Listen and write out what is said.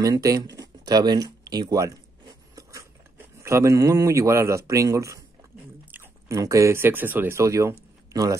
Saben igual. Saben muy muy igual a las Pringles. Aunque sea exceso de sodio, no las